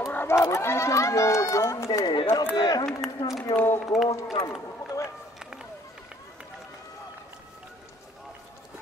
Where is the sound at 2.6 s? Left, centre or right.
Left.